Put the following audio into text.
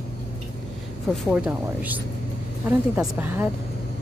For $4. I don't think that's bad.